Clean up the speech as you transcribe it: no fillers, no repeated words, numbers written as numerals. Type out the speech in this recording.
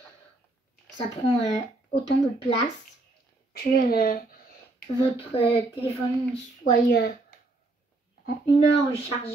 Ça prend autant de place que votre téléphone soit en une heure chargé.